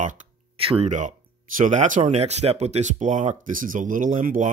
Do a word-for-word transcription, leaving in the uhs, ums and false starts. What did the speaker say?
Trued up. So that's our next step with this block. This is a little M block.